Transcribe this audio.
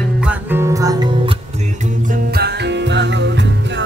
ควันไฟ ถึงจะบางเบา